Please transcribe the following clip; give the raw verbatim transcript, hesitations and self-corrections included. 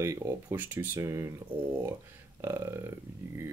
Or push too soon, or uh, you.